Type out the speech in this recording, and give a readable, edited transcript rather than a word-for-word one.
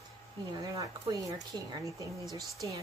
You know, they're not queen or king or anything. These are standard.